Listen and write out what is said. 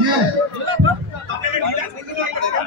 ये।